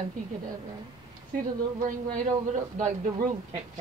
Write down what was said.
Peek at that right. See the little ring right over the, like the roof.